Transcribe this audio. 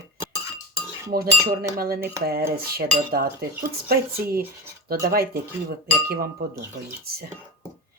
Можна чорний мелений перець ще додати. Тут спеції додавайте, які вам подобаються.